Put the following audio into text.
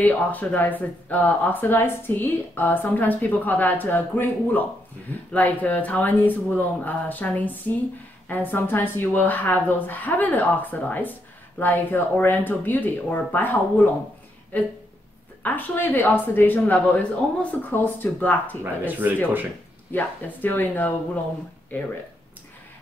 Oxidized tea. Sometimes people call that green oolong, like Taiwanese oolong, Shanlinxi. And sometimes you will have those heavily oxidized, like Oriental Beauty or Baihao oolong. Actually, the oxidation level is almost close to black tea. Right, it's really pushing. Yeah, it's still in the oolong area.